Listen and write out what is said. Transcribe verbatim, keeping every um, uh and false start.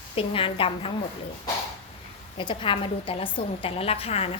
เป็นงานดำทั้งหมดเลย เดี๋ยวจะพามาดูแต่ละทรงแต่ละราคานะ